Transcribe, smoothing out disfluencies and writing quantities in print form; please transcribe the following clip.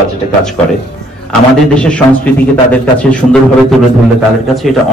বাজেটে কাজ করে। আমাদের দেশের সংস্কৃতিকে তাদের কাছে সুন্দরভাবে তুলে ধরলে তাদের কাছে এটা।